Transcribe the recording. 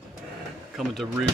Coming to Rue